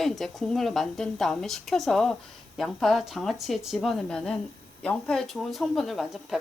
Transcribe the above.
이제 국물로 만든 다음에 식혀서 양파 장아찌에 집어넣으면은 양파의 좋은 성분을 완전